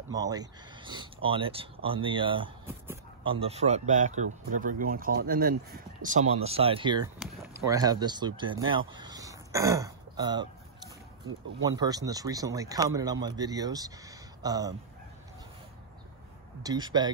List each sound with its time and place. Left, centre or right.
0.1 s speech: centre
11.6 s speech: centre
16.6 s speech: centre